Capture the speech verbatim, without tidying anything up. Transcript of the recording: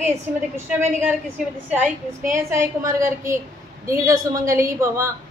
శ్రీమతి కృష్ణవేణి గారికి, శ్రీమతి సాయి స్నేహ సాయి కుమార్ గారికి దీర్ఘ సుమంగళి భవ.